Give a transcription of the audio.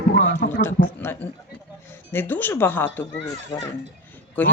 Ну, так, не дуже багато було тварин.